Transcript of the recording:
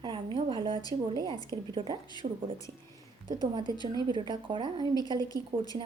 আর আমিও ভালো আছি বলেই আজকের ভিডিওটা শুরু করেছি। তো তোমাদের জন্যই ভিডিওটা করা। আমি বিকালে কি করছি না।